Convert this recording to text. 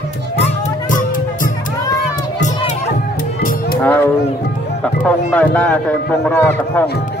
ហើយតាខុងនៅណាគេកំពុងរកតាខុង។